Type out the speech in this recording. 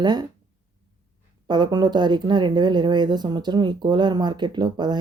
11వ తారీఖున 2025 సంవత్సరం ఈ కోలార్ మార్కెట్లో.